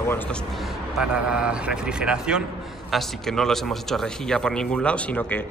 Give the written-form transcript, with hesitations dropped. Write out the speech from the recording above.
Bueno, esto es para refrigeración, así que no los hemos hecho rejilla por ningún lado, sino que